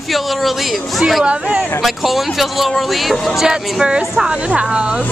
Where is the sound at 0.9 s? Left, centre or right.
Centre.